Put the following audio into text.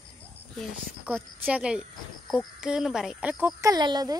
Yes, കൊച്ചകൾ, കൊക്ക് എന്ന് പറയും. അല്ല, കൊക്കല്ലല്ലോ അത്.